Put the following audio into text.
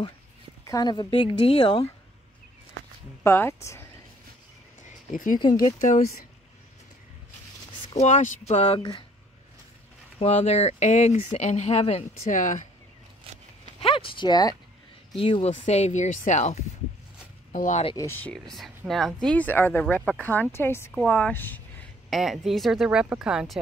Kind of a big deal, but if you can get those squash bug while they're eggs and haven't hatched yet, you will save yourself a lot of issues. Now, these are the Rampicante squash, and these are the Rampicante.